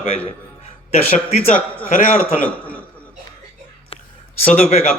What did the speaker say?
पाहिजे. त्या शक्तीचा खऱ्या अर्थानं सदुपयोग.